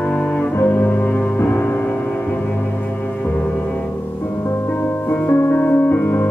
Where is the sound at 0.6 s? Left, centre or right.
Left.